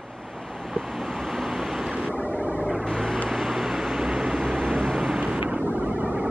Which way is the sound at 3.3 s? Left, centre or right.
Centre.